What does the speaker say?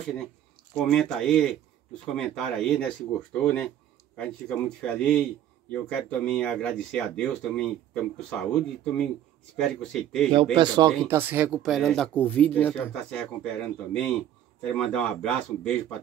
Né? Comenta aí, nos comentários aí, né? Se gostou, né? A gente fica muito feliz. E eu quero também agradecer a Deus, também estamos com saúde e também espero que você esteja É o pessoal que está se recuperando da Covid, né? O pessoal que está se recuperando também. Quero mandar um abraço, um beijo para